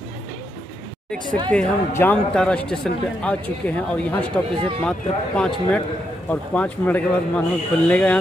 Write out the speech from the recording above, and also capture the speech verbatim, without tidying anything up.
देख सकते हैं हम जामताड़ा स्टेशन पे आ चुके हैं और यहाँ स्टॉपेज है मात्र पाँच मिनट और पाँच मिनट के बाद मानो खुलने का यहाँ।